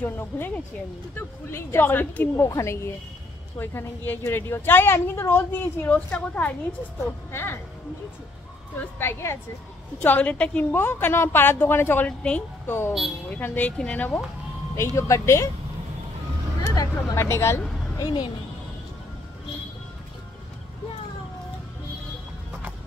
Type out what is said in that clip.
জন্য ভুলে গেছি আমি। তুই তো ভুলেই। চকলেট কিনবো ওখানে গিয়ে। তো ওইখানে গিয়ে যে রেডি হচ্ছে। আমি কিন্তু রোজ দিয়েছি, রোজটা কোথায় নিয়েছিস তো? হ্যাঁ নিয়েছি, রোজ ব্যাগে আছে। চকলেটটা কিনবো, কেন পাড়ার দোকানে চকলেট নেই, তো এখান থেকে কিনে নেবো। এই যে birthday, birthday girl, এই নে নে।